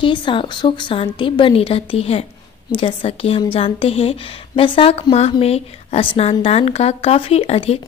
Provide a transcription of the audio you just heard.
की सुख शांति बनी रहती है। जैसा कि हम जानते हैं, वैशाख माह में स्नान दान का काफ़ी अधिक।